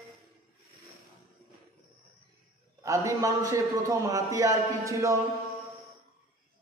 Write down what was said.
আদিম মানুষের প্রথম হাতিয়ার কি ছিল?